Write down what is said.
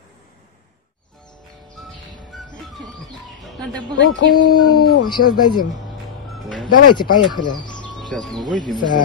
Надо было. Ку-ку, сейчас дадим. Давайте, поехали. Сейчас мы выйдем.